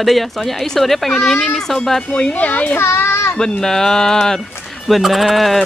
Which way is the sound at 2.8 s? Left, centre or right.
Left.